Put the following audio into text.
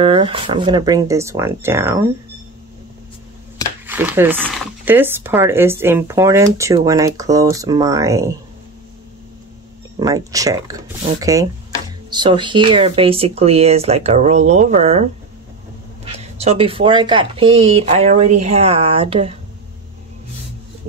I'm gonna bring this one down because this part is important to when I close my check. Okay, so here basically is like a rollover. So before I got paid, I already had,